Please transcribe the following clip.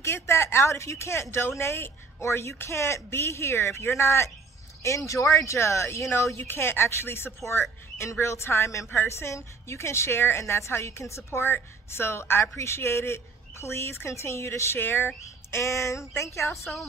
Get that out. If you can't donate or you can't be here, if you're not in Georgia, you know, you can't actually support in real time in person, you can share, and that's how you can support. So I appreciate it. Please continue to share, and thank y'all so